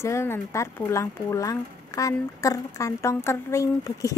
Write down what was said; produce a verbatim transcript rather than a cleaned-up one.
Ntar pulang-pulang kanker kantong kering begitu.